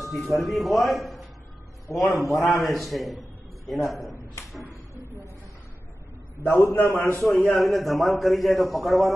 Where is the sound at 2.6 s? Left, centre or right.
Centre.